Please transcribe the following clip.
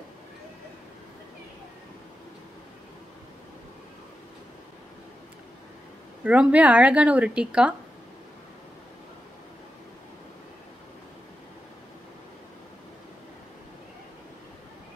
ரொம்ப அழகான ஒரு டிக்கா.